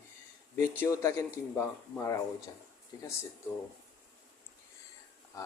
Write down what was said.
বেঁচেও থাকেন কিংবা মারাও যান, ঠিক আছে। তো।